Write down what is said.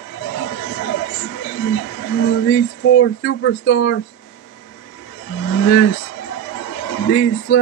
These four superstars. These.